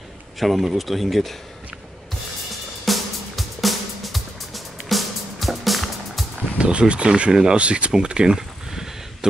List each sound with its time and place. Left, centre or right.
0.4 s speech: centre
2.8 s music: centre
6.6 s speech: right
7.9 s a sound: centre